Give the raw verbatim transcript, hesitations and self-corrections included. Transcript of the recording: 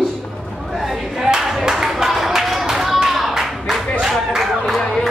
Quem fechou a categoria aí?